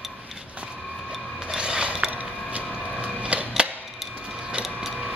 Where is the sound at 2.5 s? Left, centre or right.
Right.